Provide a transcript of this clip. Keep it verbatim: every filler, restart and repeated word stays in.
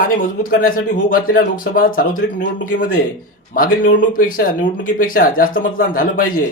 आणि मजबूत करण्यासाठी होऊ घातलेल्या लोकसभा सार्वत्रिक निवडणुकीमध्ये मागील निवडणुकीपेक्षा निवडणुकीपेक्षा जास्त मतदान झालं पाहिजे.